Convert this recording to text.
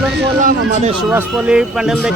করলাম আমাদের সুভাষপল্লী প্যান্ডেল।